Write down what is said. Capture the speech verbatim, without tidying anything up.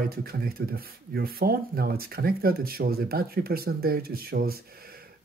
To connect to the, your phone. Now it's connected. It shows the battery percentage. It shows